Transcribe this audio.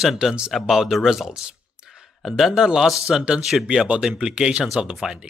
Sentence about the results. And then the last sentence should be about the implications of the finding.